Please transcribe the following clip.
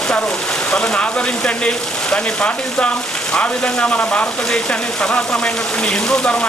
వాళ్ళని ఆదరించండి, దాన్ని పాటిద్దాం. ఆ విధంగా మన భారతదేశాన్ని సనాతనమైనటువంటి హిందూ ధర్మాన్ని.